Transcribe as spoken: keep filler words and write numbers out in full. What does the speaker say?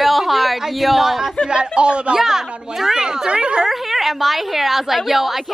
Real hard, yo. I did not ask you at all about Yeah, Ren on Wednesday. during, during her hair and my hair, I was like, yo, I can't.